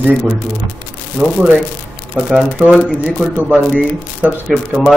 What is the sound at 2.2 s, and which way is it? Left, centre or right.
Speech, centre.